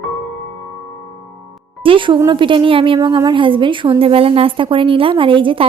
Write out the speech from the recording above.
যে শুকনো পিঠে নিয়ে আমি এবং আমার হাজবেন্ড সন্ধেবেলা নাস্তা করে নিলাম। আর এই যে তার